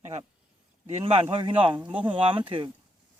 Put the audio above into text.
นะครับ ดินบ้านพ่อแม่พี่น้องบ่ฮู้ว่ามันถือ